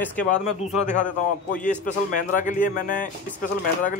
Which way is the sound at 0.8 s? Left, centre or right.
Left.